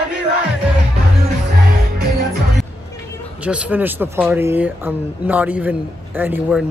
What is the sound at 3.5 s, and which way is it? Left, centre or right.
Speech, centre.